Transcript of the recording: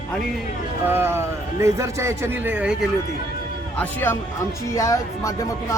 आणि लेझरच्या याच्याने हे केली होती. अशी आमची या माध्यमातून.